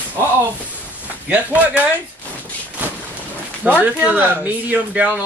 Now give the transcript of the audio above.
Uh-oh. Guess what, guys? So this is a medium down.